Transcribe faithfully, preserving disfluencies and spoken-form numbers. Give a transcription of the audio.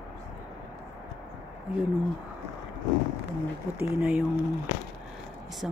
Ayun o. Pumuputi na yung isang.